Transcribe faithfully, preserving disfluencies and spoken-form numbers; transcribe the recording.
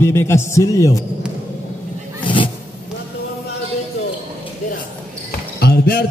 May Castillo. Alberto.